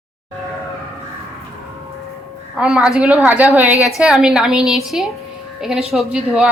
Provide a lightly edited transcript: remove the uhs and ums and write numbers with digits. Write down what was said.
আমার মাছগুলো ভাজা হয়ে গেছে, আমি নামিয়ে নিয়েছি। এখানে সবজি ধোয়া।